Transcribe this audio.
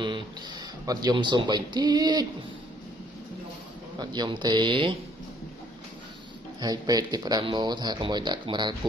អត់យំសំបីតិចអត់យំទេហើយពេទ្យគេផ្ដាំមកថាកុំឲ្យដាក់កម្រាល។